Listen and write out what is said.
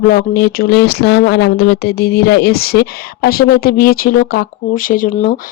Blog নিয়ে চলে এসলাম। আর আমাদের বাড়িতে দিদিরা এসছে, পাশের বাড়িতে বিয়ে ছিল কাকুর, সেজন্য।